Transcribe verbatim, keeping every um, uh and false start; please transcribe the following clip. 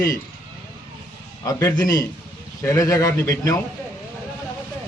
అభ్యర్థిని శైలజ గారిని పెట్టినాం.